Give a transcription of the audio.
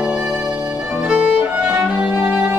(no speech)